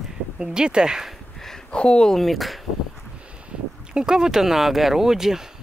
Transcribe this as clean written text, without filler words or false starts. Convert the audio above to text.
Где-то холмик, у кого-то на огороде.